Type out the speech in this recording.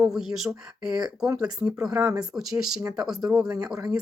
Їжу, комплексні програми з очищення та оздоровлення організму.